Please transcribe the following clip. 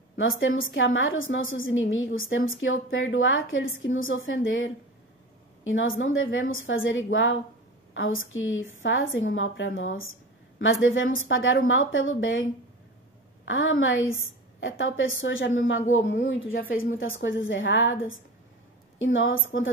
Nós temos que amar os nossos inimigos, temos que perdoar aqueles que nos ofenderam. E nós não devemos fazer igual aos que fazem o mal para nós, mas devemos pagar o mal pelo bem. Ah, mas é tal pessoa já me magoou muito, já fez muitas coisas erradas. E nós, quantas